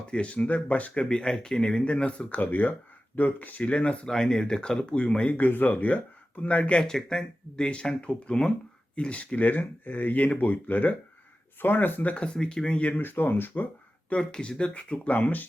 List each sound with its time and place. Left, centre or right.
0.1 s speech: left
1.0 s speech: centre
2.4 s speech: left
4.0 s speech: centre
6.8 s speech: centre; by 12.1 s left
12.1 s speech: left
12.9 s speech: left
14.1 s speech: centre; by 15.4 s left